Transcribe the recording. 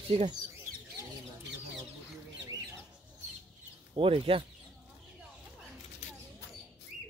ठीक है, और है क्या?